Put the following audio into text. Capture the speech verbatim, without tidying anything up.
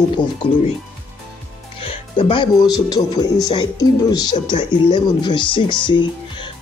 Hope of glory. The Bible also talk for inside Hebrews chapter eleven verse six say,